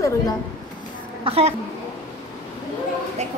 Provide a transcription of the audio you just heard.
रहिला। आखाइ।